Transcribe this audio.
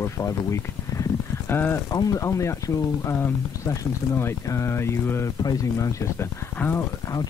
Or 5 a week. On the actual session tonight, you were praising Manchester. How